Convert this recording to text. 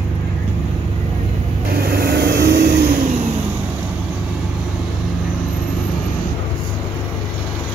(no speech)